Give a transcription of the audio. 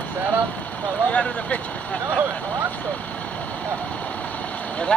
Set up. Out of the picture. No, it's awesome. It